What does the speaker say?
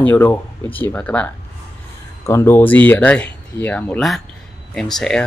Nhiều đồ quý anh chị và các bạn ạ. Còn đồ gì ở đây thì một lát em sẽ.